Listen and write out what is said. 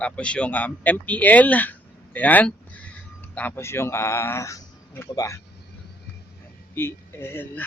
Tapos yung MPL. Ayan. Tapos yung ano pa ba? MPL.